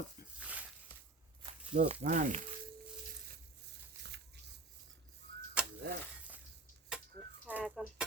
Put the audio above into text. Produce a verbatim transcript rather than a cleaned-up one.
เลิกงาน คาก่อน